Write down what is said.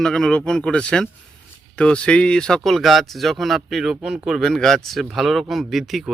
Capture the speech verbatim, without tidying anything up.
না কেন রোপণ করেছেন, তো সেই সকল গাছ যখন আপনি রোপণ করবেন, গাছ ভালো রকম বৃদ্ধি।